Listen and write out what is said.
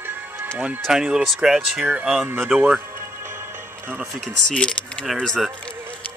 One tiny little scratch here on the door. I don't know if you can see it. There's the